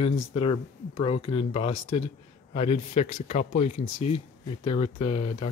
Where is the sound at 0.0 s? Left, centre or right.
Left.